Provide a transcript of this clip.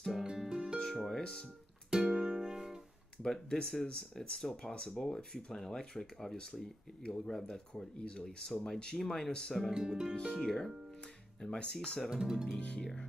choice. But it's still possible. If you play an electric, obviously you'll grab that chord easily. So my G minor 7 would be here, and my C7 would be here.